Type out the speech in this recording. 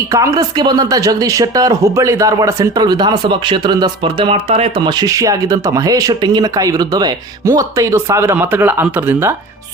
ಕಾಂಗ್ರೆಸ್ಗೆ ಬಂದಂತ ಜಗದೀಶ್ ಶೆಟ್ಟರ್ ಹುಬ್ಬಳ್ಳಿ ಧಾರವಾಡ ಸೆಂಟ್ರಲ್ ವಿಧಾನಸಭಾ ಕ್ಷೇತ್ರದಿಂದ ಸ್ಪರ್ಧೆ ಮಾಡ್ತಾರೆ. ತಮ್ಮ ಶಿಷ್ಯ ಆಗಿದ್ದಂಥ ಮಹೇಶ್ ತೆಂಗಿನಕಾಯಿ ವಿರುದ್ಧವೇ 35,000 ಮತಗಳ ಅಂತರದಿಂದ.